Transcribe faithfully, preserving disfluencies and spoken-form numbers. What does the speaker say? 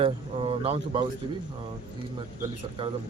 ಆ, ನಾವಂತೂ ಭಾವಿಸ್ತೀವಿ ಆ, ಈ ಮಟ್ಟದಲ್ಲಿ ಸರ್ಕಾರದ.